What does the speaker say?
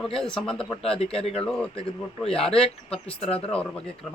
ಬಗ್ಗೆ ಸಂಬಂಧಪಟ್ಟ ಅಧಿಕಾರಿಗಳು ತೆಗೆದುಬಿಟ್ಟು ಯಾರೇ ತಪ್ಪಿಸ್ತರಾದರೂ ಅವರ ಬಗ್ಗೆ ಕ್ರಮ.